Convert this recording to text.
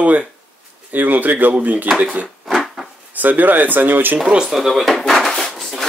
И внутри голубенькие такие. Собираются они очень просто. Давайте.